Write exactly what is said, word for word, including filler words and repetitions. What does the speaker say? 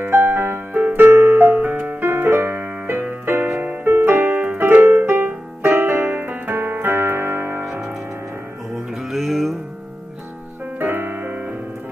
Born to lose.